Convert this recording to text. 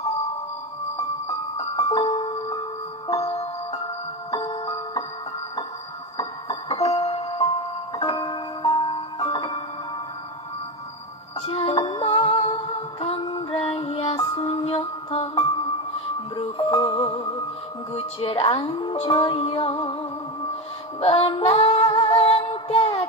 Janma kang raya sunyata mruput gujer anjaya menang.